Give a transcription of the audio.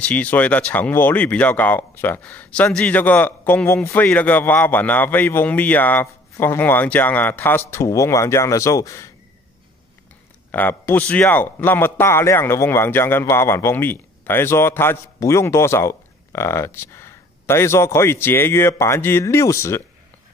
期，所以它成活率比较高，是吧？甚至这个工蜂费那个花粉啊、废蜂蜜啊、蜂王浆啊，它吐蜂王浆的时候，不需要那么大量的蜂王浆跟花粉蜂蜜，等于说它不用多少，等于说可以节约60%。